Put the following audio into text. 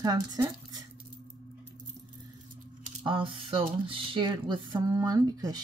Content. Also share it with someone because